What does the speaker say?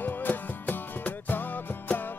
Voice to talk about.